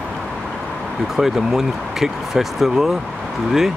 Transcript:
We call it the Mooncake Festival today.